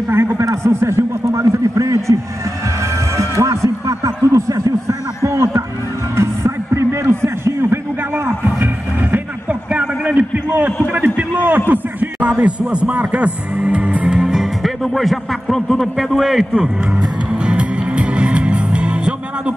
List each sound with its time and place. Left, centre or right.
0.1 s a man's voice: right
3.2 s music: right
5.2 s a sound: right
6.1 s music: right
9.1 s a sound: centre
11.7 s a man's voice: right; by 16.4 s centre
17.5 s music: centre